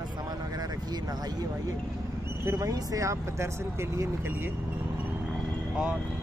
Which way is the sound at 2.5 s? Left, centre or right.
Right.